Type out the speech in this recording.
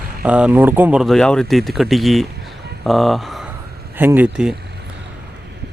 ನೋಡ್ಕೊಂಬರೋದು ಯಾವ ರೀತಿ ಐತಿ ಕಟ್ಟಿಗೆ, ಹೆಂಗೈತಿ.